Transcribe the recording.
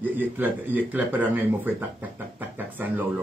Yu e klepper nanga yu mofo e taki, taki, taki, taki, taki sani lawlaw.